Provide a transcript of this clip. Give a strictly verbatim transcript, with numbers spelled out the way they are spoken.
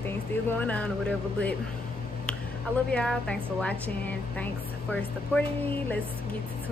Things still going on or whatever, but I love y'all. Thanks for watching. Thanks for supporting me. Let's get to